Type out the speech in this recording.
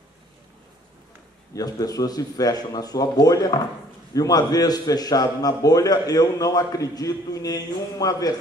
E as pessoas se fecham na sua bolha, e uma vez fechado na bolha, eu não acredito em nenhuma verdade.